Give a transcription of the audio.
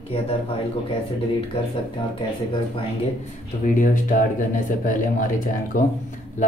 कि other file को कैसे डिलीट कर सकते हैं और कैसे कर पाएंगे। तो वीडियो स्टार्ट करने से पहले हमारे चैनल को